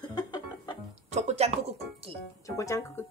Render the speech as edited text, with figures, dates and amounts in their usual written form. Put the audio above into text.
チョコちゃんクククッキー。チョコちゃんクク。